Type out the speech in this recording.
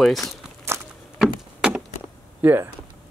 Place. Yeah.